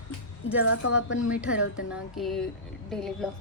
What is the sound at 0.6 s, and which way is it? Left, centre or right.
Speech, left.